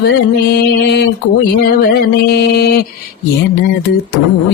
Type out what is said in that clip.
குயவனே எனது.